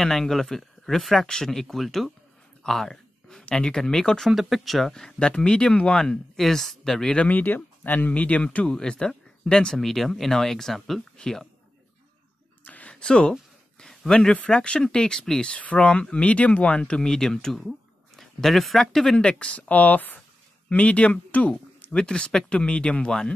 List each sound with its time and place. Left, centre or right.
0.0 s speech: centre
2.6 s a sound: centre
3.4 s speech: centre
4.3 s speech: centre
7.2 s speech: left; by 11.4 s centre
12.6 s a sound: left
13.0 s speech: centre
17.6 s a sound: centre
19.1 s speech: centre